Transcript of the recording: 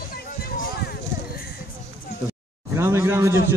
Gramy, gramy dziewczyny.